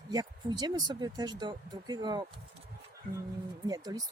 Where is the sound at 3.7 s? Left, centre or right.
Centre.